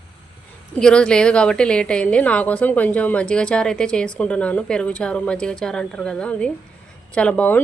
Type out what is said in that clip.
ఈరోజు లేదు కాబట్టి లేట్ అయింది. నా కోసం కొంచెం మజ్జిగ చారు అయితే చేసుకుంటున్నాను. పెరుగు చారు, మజ్జిగ చారు అంటారు కదా, అది చాలా బాగుంటుంది.